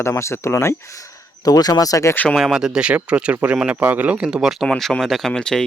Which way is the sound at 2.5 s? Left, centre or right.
Centre.